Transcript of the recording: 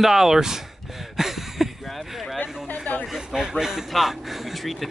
Dollars. When you grab it on. Don't break the top. We treat the